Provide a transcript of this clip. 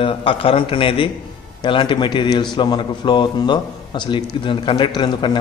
ఆ కరెంట్ అనేది ఎలాంటి మెటీరియల్స్లో మనకు ఫ్లో అవుతుందో, అసలు దాని కండక్టర్ ఎందుకు.